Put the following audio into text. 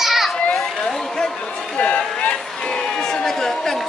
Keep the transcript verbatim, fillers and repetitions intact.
哎，你看有这个，就是那个弹。